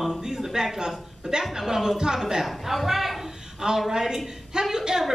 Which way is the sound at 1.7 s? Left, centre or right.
Centre.